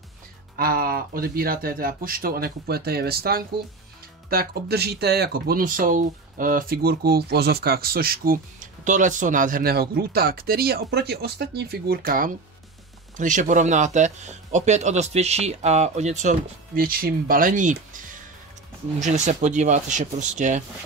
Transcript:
a odebíráte je teda poštou a nekupujete je ve stánku, tak obdržíte jako bonusovou figurku v uvozovkách sošku tohleto nádherného Groota, který je oproti ostatním figurkám, když je porovnáte, opět o dost větší a o něco větším balení. Můžete se podívat, že prostě